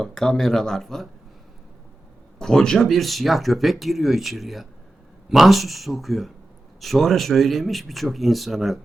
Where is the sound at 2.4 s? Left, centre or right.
Centre.